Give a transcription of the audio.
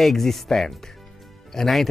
Existent. Înainte.